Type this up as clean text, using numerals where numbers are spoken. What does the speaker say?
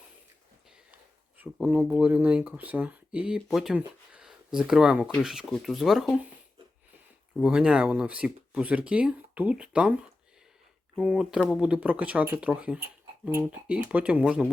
Щоб воно було рівненько все. І потім закриваємо кришечкою тут зверху. Виганяє воно всі пузирки тут, там. От, треба буде прокачати трохи. От, і потім можна буде.